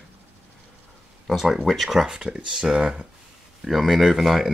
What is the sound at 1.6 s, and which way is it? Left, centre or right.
Speech, centre.